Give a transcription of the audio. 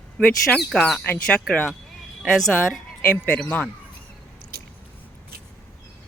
With Shanka and Chakra as our Emperuman.